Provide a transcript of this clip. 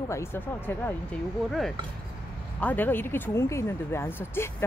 있어서 제가 이제 요거를, 아, 내가 이렇게 좋은 게 있는데 왜 안 썼지?